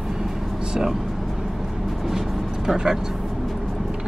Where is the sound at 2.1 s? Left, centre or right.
Centre.